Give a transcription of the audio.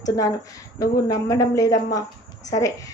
చెప్తున్నాను, నువ్వు నమ్మడం లేదమ్మా. సరే.